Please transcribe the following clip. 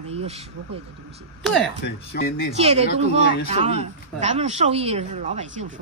一个实惠的东西。对，借这东风，然后咱们受益是老百姓受。